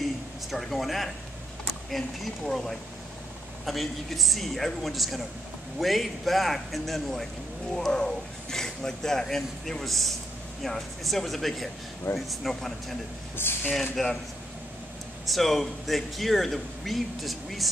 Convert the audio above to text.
Started going at it. And people were like, I mean, you could see everyone just kind of waved back and then like, whoa, like that. And it was, you know, so it was a big hit. Right. It's no pun intended. And so the gear that we